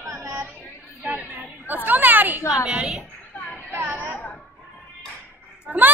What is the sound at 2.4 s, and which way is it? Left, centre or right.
Speech, left.